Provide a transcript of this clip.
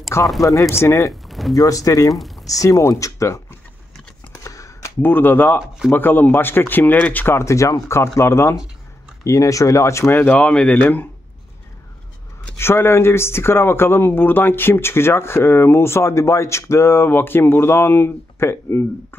Kartların hepsini göstereyim. Simon çıktı. Burada da bakalım başka kimleri çıkartacağım kartlardan. Yine şöyle açmaya devam edelim. Şöyle önce bir sticker'a bakalım. Buradan kim çıkacak? Musa Dibay çıktı. Bakayım buradan.